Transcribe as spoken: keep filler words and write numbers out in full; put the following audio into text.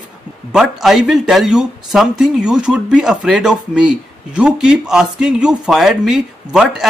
But I will tell you something, you should be afraid of me. You keep asking you fired me, what